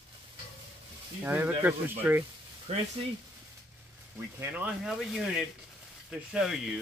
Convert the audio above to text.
Now we have a Christmas tree. Chrissy, we cannot have a unit to show you.